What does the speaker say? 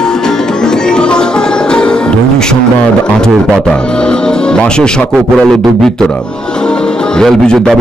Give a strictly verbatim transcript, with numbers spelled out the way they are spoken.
দৈনিক সংবাদ আটের পাতা, বাঁশের সাঁকো পোড়ালো দুর্বৃত্তরা, রেল ব্রিজের দাবি।